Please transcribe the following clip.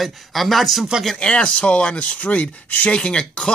I'm not some fucking asshole on the street shaking a